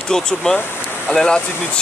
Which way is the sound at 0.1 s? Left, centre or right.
Centre.